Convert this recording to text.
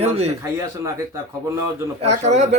মানুষটা খাইয়ে আসে না খেয়ে তার খবর নেওয়ার জন্য পয়সা।